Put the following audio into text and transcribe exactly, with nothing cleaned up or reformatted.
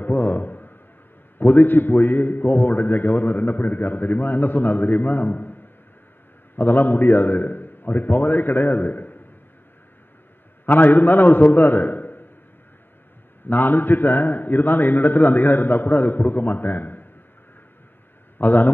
அப்போ கொதிச்சு போய் கோபம் அடைஞ்ச கவர்னர் என்ன பண்ணியிருக்காரு தெரியுமா? என்ன சொன்னார் தெரியுமா? அதெல்லாம் முடியாது, அவருக்கு பவரே கிடையாது. ஆனா இருந்தாலும் அவர் சொல்றாரு, நான் அனுப்பிச்சிட்டேன், இருந்தாலும் என்னிடத்துல அந்த அதிகாரம் இருந்தா கூட அதை கொடுக்க மாட்டேன், அது அனு.